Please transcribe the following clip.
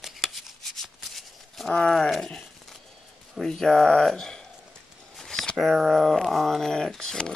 Alright, we got Sparrow, Onyx,